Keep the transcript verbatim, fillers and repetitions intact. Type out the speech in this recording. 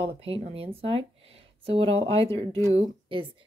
All the paint on the inside. So what I'll either do is